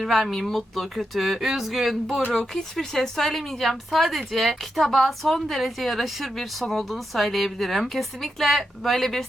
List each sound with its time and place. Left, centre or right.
0.0 s speech: centre